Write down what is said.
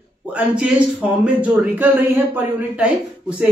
Unchanged form में जो निकल रही है per unit time, उसे।